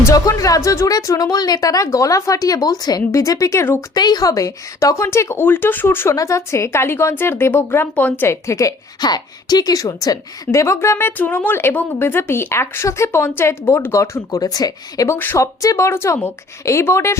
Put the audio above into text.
যখন রাজ্য জুড়ে তৃণমূল নেতারা গলা ফাটিয়ে বলছেন বিজেপিকে রুখতেই হবে, তখন ঠিক উল্টো সুর শোনা যাচ্ছে কালীগঞ্জের দেবগ্রাম পঞ্চায়েত থেকে। হ্যাঁ, ঠিকই শুনছেন, দেবগ্রামে তৃণমূল এবং বিজেপি একসাথে পঞ্চায়েত বোর্ড গঠন করেছে এবং সবচেয়ে বড় চমক, এই বোর্ডের